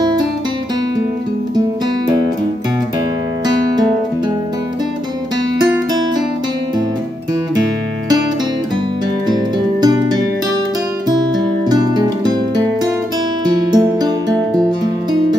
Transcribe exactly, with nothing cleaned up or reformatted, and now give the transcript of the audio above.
(no speech)